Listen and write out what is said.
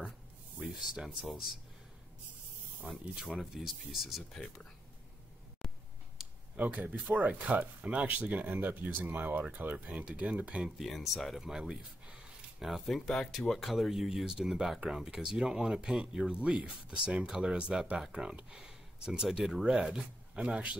Leaf stencils on each one of these pieces of paper. Okay, before I cut, I'm actually going to end up using my watercolor paint again to paint the inside of my leaf. Now think back to what color you used in the background, because you don't want to paint your leaf the same color as that background. Since I did red, I'm actually